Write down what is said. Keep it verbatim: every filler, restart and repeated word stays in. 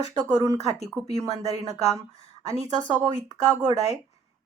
कष्ट करून खाती, खूप इमानदारीनं काम आणि हिचा स्वभाव इतका गोड आहे.